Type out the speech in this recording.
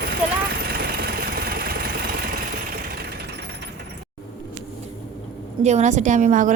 चला. जेवणासाठी आम्ही मागवलं.